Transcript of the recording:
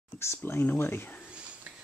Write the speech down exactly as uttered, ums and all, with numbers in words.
Explain away.